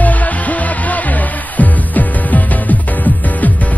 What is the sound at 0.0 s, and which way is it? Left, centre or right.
Music, left.